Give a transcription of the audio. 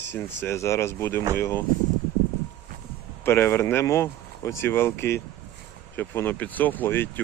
Сінце. Зараз будемо його перевернемо, оці валки, щоб воно підсохло і.